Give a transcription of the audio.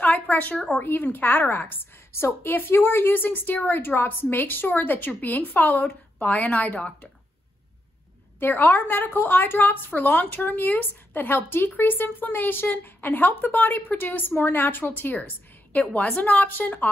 Eye pressure, or even cataracts. So if you are using steroid drops, make sure that you're being followed by an eye doctor. There are medical eye drops for long-term use that help decrease inflammation and help the body produce more natural tears. It was an option.